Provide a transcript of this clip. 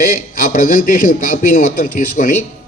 ఆ ప్రజెంటేషన్ కాపీని మొత్తం తీసుకొని.